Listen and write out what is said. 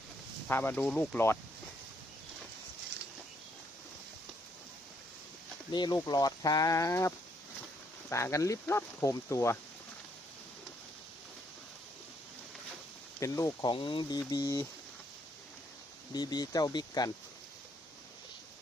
พามาดูลูกหลอด นี่ลูกหลอดครับ ต่างกันลิบลับโคมตัว เป็นลูกของบีบีเจ้าบิ๊กกัน